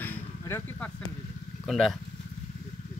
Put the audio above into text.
এটাও কি পাকছেন? কোনটা?